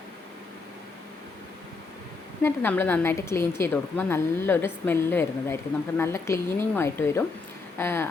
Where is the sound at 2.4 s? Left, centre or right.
Centre.